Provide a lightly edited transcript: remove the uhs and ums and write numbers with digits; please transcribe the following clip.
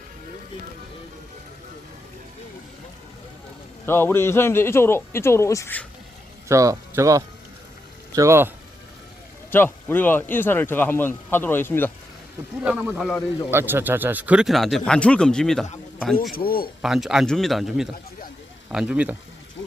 자, 우리 이사님들 이쪽으로 오십시오. 자, 제가, 자, 우리가 인사를 제가 한번 하도록 하겠습니다. 뿌리 하나만 달라 그래야죠. 아, 자, 자, 자, 그렇게는 안 돼요. 반출 금지입니다. 반출, 줘. 반출, 안 줍니다, 안 줍니다. 안 줍니다.